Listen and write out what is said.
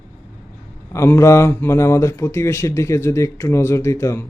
আমরা মানে আমাদের প্রতিবেশীর দিকে যদি একটু নজর দিতাম।